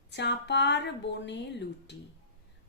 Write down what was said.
চাঁপার বনে লুটি।